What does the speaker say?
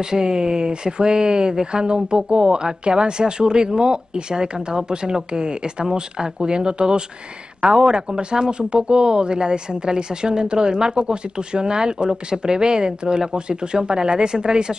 Se fue dejando un poco a que avance a su ritmo y se ha decantado pues en lo que estamos acudiendo todos ahora. Conversamos un poco de la descentralización dentro del marco constitucional o lo que se prevé dentro de la Constitución para la descentralización.